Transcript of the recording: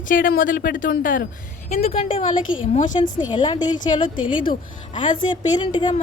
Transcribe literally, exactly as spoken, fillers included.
చేయడం మొదలు పెడుతుంటారు. ఎందుకంటే వాళ్ళకి ఎమోషన్స్ని ఎలా డీల్ చేయాలో తెలీదు. As a పేరెంట్గా.